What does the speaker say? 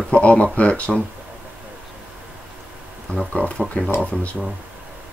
Put all my perks on. And I've got a fucking lot of them as well.